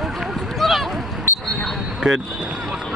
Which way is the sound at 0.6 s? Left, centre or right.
Centre.